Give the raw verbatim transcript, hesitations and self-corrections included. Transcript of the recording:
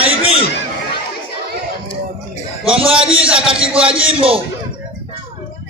Hivi wamwagiza katibu wa jimbo.